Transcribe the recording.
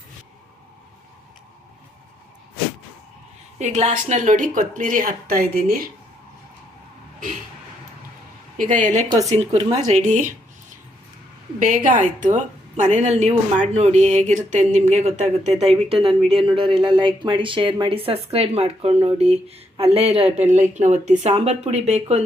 ಈ ಗ್ಲಾಸ್ನಲ್ಲಿ ನೋಡಿ ಕೊತ್ತಂಬರಿ ಹಾಕ್ತಾಯಿದ್ದೀನಿ. ಈಗ ಎಲೆಕೋಸಿನ ಕುರ್ಮ ರೆಡಿ. ಬೇಗ ಆಯಿತು. ಮನೆಯಲ್ಲಿ ನೀವು ಮಾಡಿ ನೋಡಿ, ಹೇಗಿರುತ್ತೆ ಅಂತ ನಿಮಗೆ ಗೊತ್ತಾಗುತ್ತೆ. ದಯವಿಟ್ಟು ನನ್ನ ವಿಡಿಯೋ ನೋಡೋರೆಲ್ಲ ಲೈಕ್ ಮಾಡಿ, ಶೇರ್ ಮಾಡಿ, ಸಬ್ಸ್ಕ್ರೈಬ್ ಮಾಡ್ಕೊಂಡು ನೋಡಿ. ಅಲ್ಲೇ ಇರೋ ಬೆಲ್ಲೈಕ್ನ ಒತ್ತಿ. ಸಾಂಬಾರು ಪುಡಿ ಬೇಕು.